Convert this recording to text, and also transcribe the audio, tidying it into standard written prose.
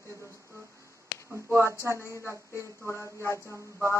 दोस्तों, हमको अच्छा नहीं लगते थोड़ा भी। आज हम बाहर।